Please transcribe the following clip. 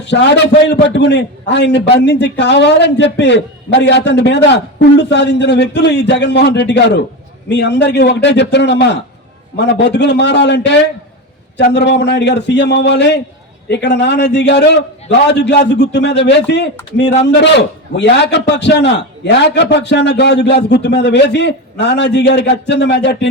Shadow file పట్టుకుని ఆయన్ని బంధించి కావాలని చెప్పి మరి అతని మీద కుళ్ళు సాధించిన వ్యక్తులు ఈ జగన్మోహన్ రెడ్డి గారు. మీ అందరికీ ఒకటే చెప్తున్నానమ్మా, మన బతుకులు మారాలంటే చంద్రబాబు నాయుడు గారు సీఎం అవ్వాలి. ఇక్కడ నానాజీ గారు గాజు గ్లాసు గుర్తు మీద వేసి మీరందరూ ఏకపక్షాన గాజు గ్లాసు గుర్తు మీద వేసి నానాజీ గారికి అత్యంత మెజార్టీ.